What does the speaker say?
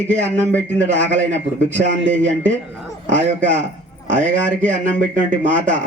అన్నం పెట్టిందట ఆకలైనప్పుడు. భిక్షాందేహి అంటే ఆ యొక్క అయ్యగారికి అన్నం పెట్టినటువంటి మాత.